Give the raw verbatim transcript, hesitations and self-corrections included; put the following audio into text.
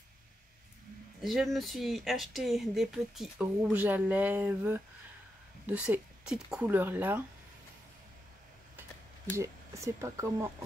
Je me suis acheté des petits rouges à lèvres de ces petites couleurs-là. Je sais pas comment.